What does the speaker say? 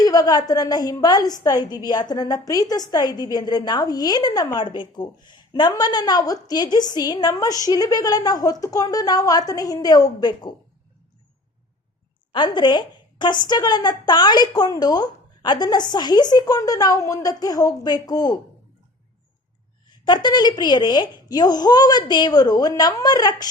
ಇವಾಗ ಆತನನ್ನ ಹಿಂಬಾಲಿಸ್ತಾ ಇದ್ದೀವಿ, ಆತನನ್ನ ಪ್ರೀತಿಸ್ತಾ ಇದ್ದೀವಿ ಅಂದ್ರೆ ನಾವು ಏನನ್ನ ಮಾಡಬೇಕು? ನಮ್ಮನ್ನ ನಾವು ತ್ಯಜಿಸಿ ನಮ್ಮ ಶಿಲುಬೆಗಳನ್ನ ಹೊತ್ತುಕೊಂಡು ನಾವು ಆತನ ಹಿಂದೆ ಹೋಗ್ಬೇಕು. ಅಂದ್ರೆ ಕಷ್ಟಗಳನ್ನ ತಾಳಿಕೊಂಡು ಅದನ್ನ ಸಹಿಸಿಕೊಂಡು ನಾವು ಮುಂದಕ್ಕೆ ಹೋಗ್ಬೇಕು. ಕರ್ತನಲ್ಲಿ ಪ್ರಿಯರೇ, ಯೆಹೋವ ದೇವರು ನಮ್ಮ.